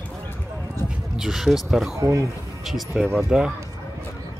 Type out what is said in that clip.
Дюшес, Тархун, чистая вода.